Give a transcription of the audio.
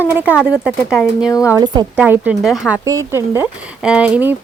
അങ്ങനെ കാതുകുത്തൊക്കെ കഴിഞ്ഞു, അവൾ സെറ്റായിട്ടുണ്ട്, ഹാപ്പി ആയിട്ടുണ്ട്. ഇനി.